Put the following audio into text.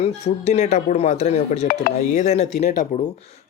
Food తినేటప్పుడు మాత్రం నేను ఒకటి చెప్తున్నా, ఏదైనా తినేటప్పుడు.